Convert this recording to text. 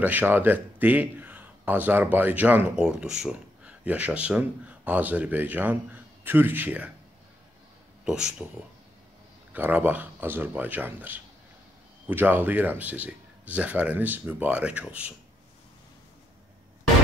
Rəşadətli Azərbaycan ordusu. Yaşasın Azərbaycan, Türkiyə dostluğu. Qarabağ Azərbaycandır. Qucaqlayıram sizi. Zəfəriniz mübarək olsun.